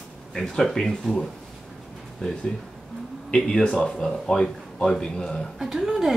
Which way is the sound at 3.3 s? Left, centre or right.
Centre.